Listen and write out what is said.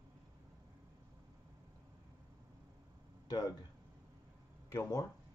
Doug Gilmour.